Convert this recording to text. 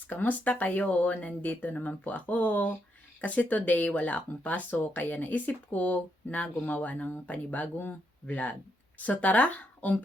Kamusta kayo? Nandito naman po ako. Kasi today wala akong pasok kaya naisip ko na gumawa ng panibagong vlog. So tara,